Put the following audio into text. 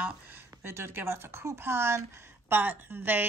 They did give us a coupon, but they